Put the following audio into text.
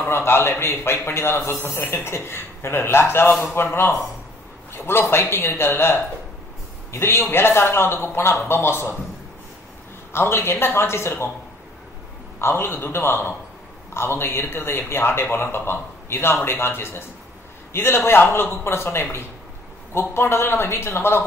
பண்ணுறோம்? காலைல எப்படி ஃபைட் பண்ணி தானே குக் பண்ணுறது, என்ன ரிலாக்ஸாக குக் பண்ணுறோம்? எவ்வளோ ஃபைட்டிங் இருக்குது அதில். இதுலேயும் வேலைக்காரங்களாம் வந்து குக் பண்ணால் ரொம்ப மோசம். அது அவங்களுக்கு என்ன கான்சியஸ் இருக்கும்? அவங்களுக்கு துட்டு வாங்கணும், அவங்க இருக்கிறத எப்படி ஆட்டை போடலாம்னு பார்ப்பாங்க. இதுதான் அவங்களுடைய கான்சியஸ்னஸ். இதில் போய் அவங்கள குக் பண்ண சொன்னால் எப்படி? குக் பண்ணுறதுல நம்ம வீட்டில் நம்ம தான்.